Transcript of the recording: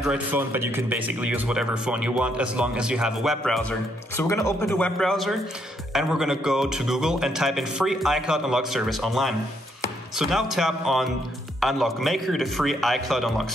Android phone, but you can basically use whatever phone you want as long as you have a web browser. So we're gonna open the web browser and we're gonna go to Google and type in free iCloud Unlock service online. So now tap on Unlock Maker, the free iCloud Unlock.